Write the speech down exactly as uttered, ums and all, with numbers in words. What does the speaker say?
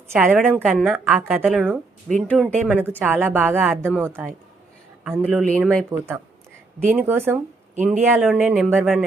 చదవడం కన్నా ఆ కథలను వింటుంటే మనకు చాలా బాగా అర్థమవుతాయి, అందులో లీనమైపోతాం. దీనికోసం ఇండియాలోనే నెంబర్ వన్.